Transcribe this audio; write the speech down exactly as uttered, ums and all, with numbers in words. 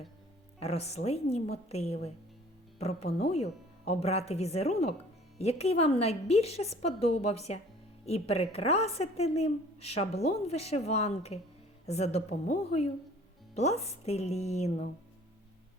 Рослинні мотиви. Пропоную обрати візерунок, який вам найбільше сподобався, і прикрасити ним шаблон вишиванки за допомогою пластиліну.